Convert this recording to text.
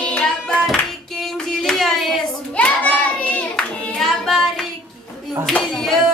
Yabariki Injili ya Yesu. Yabariki. Yabariki Injili.